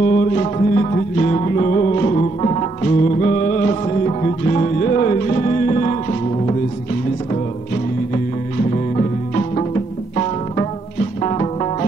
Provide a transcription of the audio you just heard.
Intii Tiyeeglow.